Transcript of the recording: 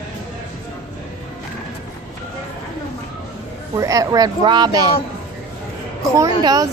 We're at Red Robin. Corn dog.